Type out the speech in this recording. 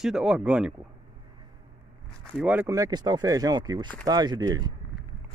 Orgânico. E olha como é que está o feijão aqui, o estágio dele.